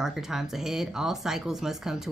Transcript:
Darker times ahead. All cycles must come to